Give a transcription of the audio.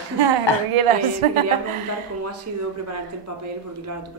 Lo que quieras. Te quería preguntar cómo ha sido prepararte el papel, porque claro, tu